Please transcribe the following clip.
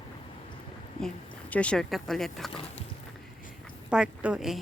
Yan. Shortcut ulit ako. Park to eh.